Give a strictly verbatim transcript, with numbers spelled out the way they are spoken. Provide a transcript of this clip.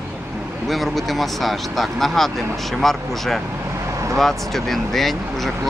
Будемо робити масаж. Так, нагадуємо, що Марку вже двадцять один день, уже.